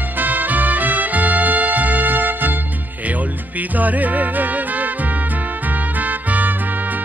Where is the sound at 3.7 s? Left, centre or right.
Right.